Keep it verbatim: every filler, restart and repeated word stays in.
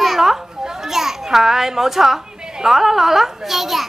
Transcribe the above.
你攞。係冇錯，攞啦攞啦。